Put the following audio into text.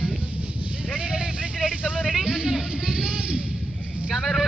Ready ready, bridge ready, सब लोग ready, camera roll.